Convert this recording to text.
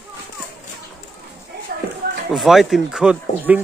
Vaitin khaw hming.